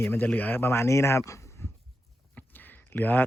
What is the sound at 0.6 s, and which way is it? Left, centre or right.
Speech, left.